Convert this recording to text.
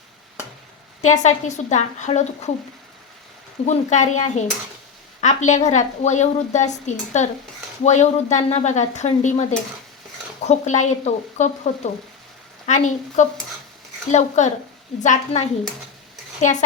त्यासाठी सुद्धा हळद खूप गुणकारी आहे. आपल्या घरात वयोवृद्ध असतील तर वयोवृद्धांना बघा थंडीमध्ये खोकला येतो, कफ होतो आणि कफ लवकर जात नाही. त्यासाठी.